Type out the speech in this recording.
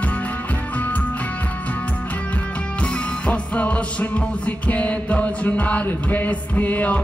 Posle loše muzike dođu na red vesti.